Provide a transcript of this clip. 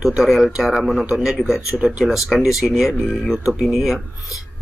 Tutorial cara menontonnya juga sudah dijelaskan di sini ya, di YouTube ini ya.